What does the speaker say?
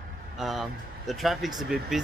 The traffic's a bit busy.